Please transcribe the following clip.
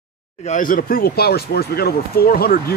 Hey guys, at Approval Powersports, we got over 400